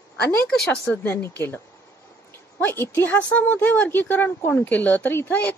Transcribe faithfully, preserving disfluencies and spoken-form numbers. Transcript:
अनेक शास्त्रज्ञांनी केलं. मग इतिहासामध्ये वर्गीकरण कोण केलं? तर इथं एक.